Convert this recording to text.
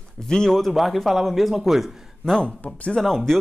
Vinha outro barco e falava a mesma coisa. Não, precisa não, Deus